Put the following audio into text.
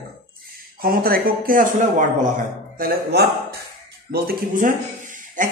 ক্ষমতার একককে আসলে ওয়াট বলা হয়। তাহলে ওয়াট বলতে কি বোঝায়?